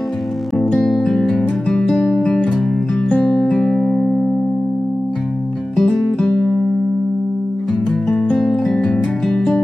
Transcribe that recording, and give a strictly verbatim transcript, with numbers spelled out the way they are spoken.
(no speech)